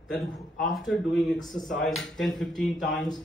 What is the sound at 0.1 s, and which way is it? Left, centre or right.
A man's voice, centre.